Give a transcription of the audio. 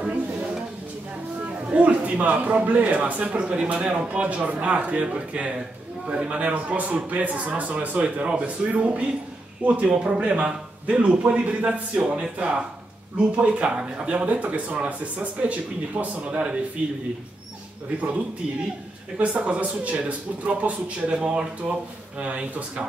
Ultima problema, sempre per rimanere un po' aggiornati, perché per rimanere un po' sul pezzo, se no sono le solite robe sui lupi. Ultimo problema del lupo è l'ibridazione tra lupo e cane. Abbiamo detto che sono la stessa specie, quindi possono dare dei figli riproduttivi, e questa cosa succede, purtroppo succede molto in Toscana.